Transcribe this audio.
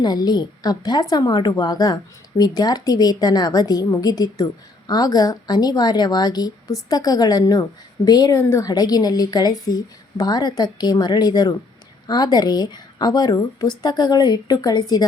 ನಲ್ಲಿ ಅಭ್ಯಾಸ ಮಾಡುವಾಗ ವಿದ್ಯಾರ್ಥಿವೇತನ ಅವಧಿ ಮುಗಿದಿತ್ತು. ಆಗ ಅನಿವಾರ್ಯವಾಗಿ ಪುಸ್ತಕಗಳನ್ನು ಬೇರೊಂದು ಹಡಗಿನಲ್ಲಿ ಕಳಿಸಿ ಭಾರತಕ್ಕೆ ಮರಳಿದರು. ಆದರೆ ಅವರು ಪುಸ್ತಕಗಳು ಇಟ್ಟು ಕಳಿಸಿದ.